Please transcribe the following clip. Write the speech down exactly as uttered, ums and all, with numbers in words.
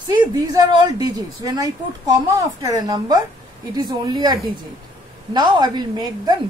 See, these are all digits. When I put comma after a number, it is only a digit. Now I will make the